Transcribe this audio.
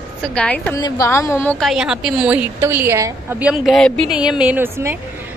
So guys हमने वाह मोमो का यहाँ पे मोहितो लिया है। अभी हम गए भी नहीं है मेन उसमें।